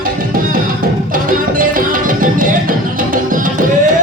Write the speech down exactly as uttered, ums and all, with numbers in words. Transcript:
தானானே நானே நன்னே.